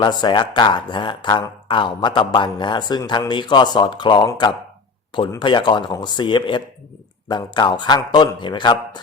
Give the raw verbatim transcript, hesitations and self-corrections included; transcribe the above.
ระแสอากาศนะฮะทางอ่าวมัตตบันนะฮะซึ่งทั้งนี้ก็สอดคล้องกับผลพยากรณ์ของ ซี เอฟ เอส ดังกล่าวข้างต้นเห็นไหมครับ